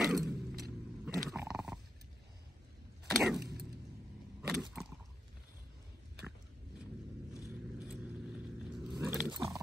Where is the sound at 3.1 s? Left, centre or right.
Centre.